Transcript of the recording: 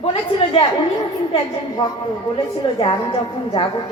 বলেছিল যে উনিও কিন্তু একজন ভক্ত, বলেছিল যে আমি যখন যাব।